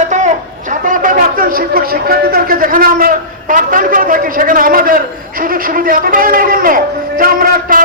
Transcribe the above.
তো 97% শিক্ষক শিক্ষার্থীদেরকে যেখানে আমরা পাঠদান করে থাকি, সেখানে আমাদের সুযোগ সুবিধা এতটাই নগণ্য যে আমরা একটা।